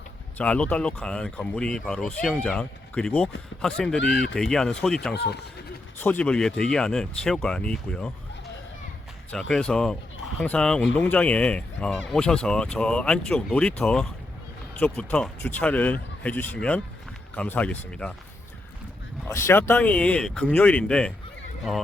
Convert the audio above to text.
저 알록달록한 건물이 바로 수영장, 그리고 학생들이 대기하는 소집 장소, 소집을 위해 대기하는 체육관이 있고요. 자, 그래서 항상 운동장에 오셔서 저 안쪽 놀이터 쪽부터 주차를 해주시면 감사하겠습니다. 시합 당일 금요일인데.